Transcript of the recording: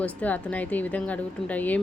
వస్తే అతనైతే ఈ విధంగా అడుగుతుంటాడు. ఏం.